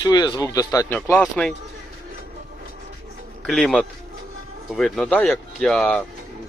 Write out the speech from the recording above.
Звук достатньо класний. Клімат видно, да, як я.